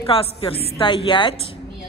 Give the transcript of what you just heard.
Каспер, стоять.